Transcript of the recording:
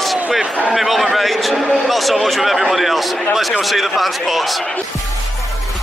With my mum and Rach, not so much with everybody else. Let's go see the fans' puts.